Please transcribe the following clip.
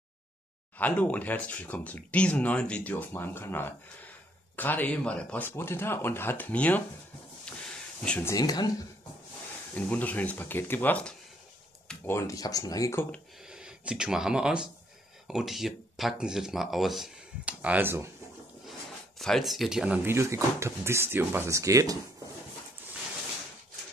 Hallo und herzlich willkommen zu diesem neuen Video auf meinem Kanal. Gerade eben war der Postbote da und hat mir, wie ich schon sehen kann, ein wunderschönes Paket gebracht. Und ich habe schon reingeguckt. Sieht schon mal Hammer aus. Und hier packen sie jetzt mal aus. Also, falls ihr die anderen Videos geguckt habt, wisst ihr, um was es geht.